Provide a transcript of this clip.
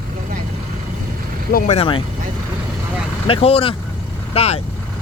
ลงได้ ลงไปทำไม แมคโครนะ ได้